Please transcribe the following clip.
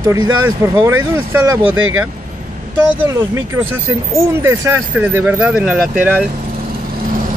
Autoridades, por favor, ahí donde está la bodega, todos los micros hacen un desastre de verdad en la lateral.